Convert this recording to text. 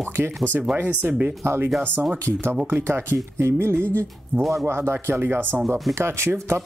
Porque você vai receber a ligação aqui. Então, vou clicar aqui em Me Ligue, vou aguardar aqui a ligação do aplicativo, tá?